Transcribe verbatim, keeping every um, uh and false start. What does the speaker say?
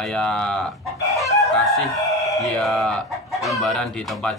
Saya kasih ya umbaran di tempat.